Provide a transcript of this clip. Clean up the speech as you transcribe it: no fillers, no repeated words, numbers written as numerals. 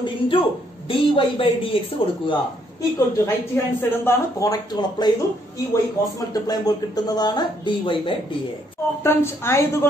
Into dy by dx കൊടുക്കുക. Equal to right hand side എന്താണ്? പ്രോഡക്റ്റുകൾ apply ചെയ്തു. ഈ Y cross multiply ചെയ്യുമ്പോൾ കിട്ടുന്നതാണ് dy by dx. Important ആയതുകൊണ്ട്.